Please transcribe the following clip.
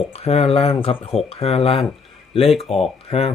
65 ล่างครับ 65 ล่าง เลขออก